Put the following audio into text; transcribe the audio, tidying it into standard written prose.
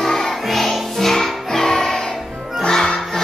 Great shepherd, rock.